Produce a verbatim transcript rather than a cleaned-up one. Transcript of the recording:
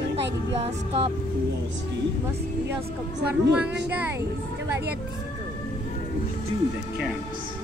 Santai di bioskop. Kowalski. Bos bioskop luar ruangan, guys. Coba lihat di situ. What you do that counts.